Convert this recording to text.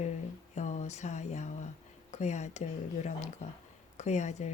여사야와 그의 아들 요람과 그의 아들.